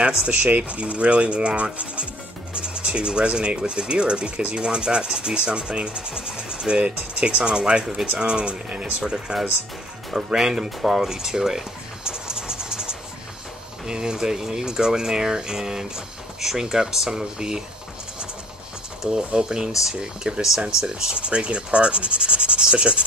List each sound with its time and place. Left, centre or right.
0.0 s speech: right
8.2 s speech: right
9.1 s speech: centre
10.8 s music: centre
13.8 s speech: centre
19.1 s speech: centre